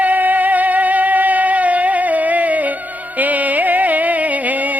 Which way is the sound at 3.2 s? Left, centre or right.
Right.